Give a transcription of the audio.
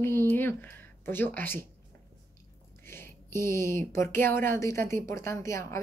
Pues yo así. ¿Y por qué ahora doy tanta importancia? A